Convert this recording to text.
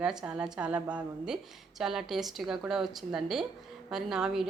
చాలా చాలా బాగుంది, చాలా టేస్టీగా కూడా వచ్చిందండి. మరి నా వీడియో.